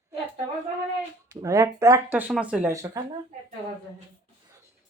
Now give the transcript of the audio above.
একটা বাজে। একটার সময় চলে আসো খালা। একটা বাজে।